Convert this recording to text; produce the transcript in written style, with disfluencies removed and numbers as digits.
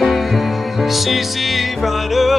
CC Rider.